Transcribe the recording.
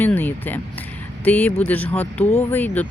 Змінити. Ти будеш готовий до.